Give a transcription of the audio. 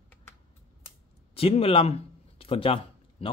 95% nó.